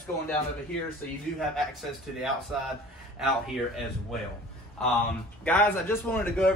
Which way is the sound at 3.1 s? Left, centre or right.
Centre.